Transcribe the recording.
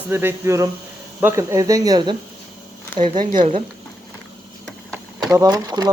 Bekliyorum. Bakın evden geldim. Evden geldim. Babamın kullan.